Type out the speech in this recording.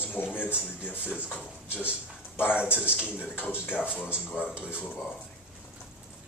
It's more mentally than physical. Just buy into the scheme that the coaches got for us and go out and play football.